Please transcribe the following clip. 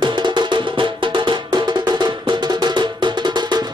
(no speech)